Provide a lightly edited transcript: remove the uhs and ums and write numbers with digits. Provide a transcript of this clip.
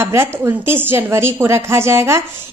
व्रत 29 जनवरी को रखा जाएगा।